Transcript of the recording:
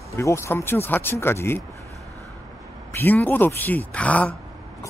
그리고 3층, 4층까지 빈 곳 없이 다.